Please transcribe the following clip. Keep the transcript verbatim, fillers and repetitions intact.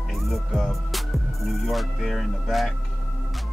A look of New York there in the back.